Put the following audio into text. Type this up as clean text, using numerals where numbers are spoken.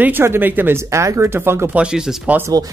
They tried to make them as accurate to Funko plushies as possible,